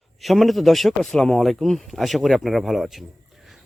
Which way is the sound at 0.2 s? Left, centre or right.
Centre.